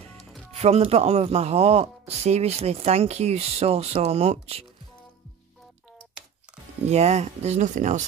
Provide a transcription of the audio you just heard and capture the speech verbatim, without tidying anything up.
From the bottom of my heart, seriously, thank you so, so much. Yeah, there's nothing else.